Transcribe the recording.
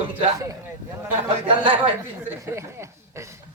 तुमच्या त्यांना माहिती.